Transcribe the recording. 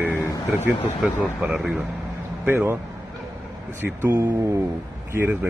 300 pesos para arriba. Pero si tú quieres